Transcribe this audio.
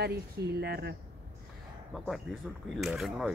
Il killer. Ma guardi, sul killer noi